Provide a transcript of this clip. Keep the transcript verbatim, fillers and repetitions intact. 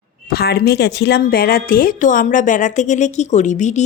ফার্মে গেছিলাম বেড়াতে, তো আমরা বেড়াতে গেলে কি করি, ভিডিও।